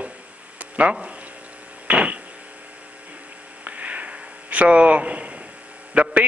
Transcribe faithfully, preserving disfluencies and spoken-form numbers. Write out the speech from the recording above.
No? So, the